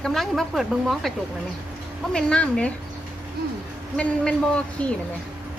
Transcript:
กำลังสิมาเปิดเบิ่งมองกระจกน่ะแม่บ่แม่นน้ำเด้ แม่นบ่ขี้น่ะแม่